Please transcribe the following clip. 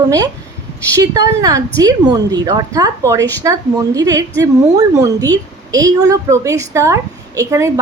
প্রথমে শীতলনাথজির মন্দির, অর্থাৎ পরেশনাথ মন্দিরের যে মূল মন্দির, এই হলো প্রবেশদ্বার। এখানে।